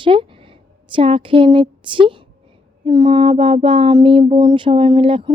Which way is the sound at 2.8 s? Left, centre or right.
Centre.